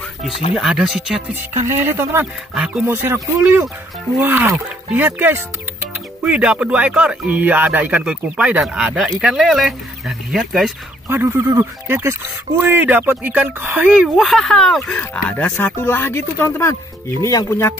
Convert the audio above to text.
Di sini ada si catfish ikan lele teman-teman. Aku mau serok dulu yuk. Wow, lihat guys. Wih, dapat dua ekor. Iya, ada ikan koi kumpai dan ada ikan lele. Dan lihat guys. Waduh, duh, duh, duh. Lihat guys. Wih, dapat ikan koi. Wow, ada satu lagi tuh teman-teman. Ini yang punya.